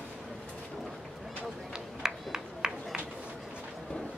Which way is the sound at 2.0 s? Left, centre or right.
Centre.